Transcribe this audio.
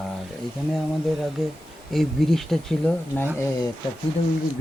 আর এখানে আমাদের আগে এই ব্রিজটা ছিল না, একটা PWD।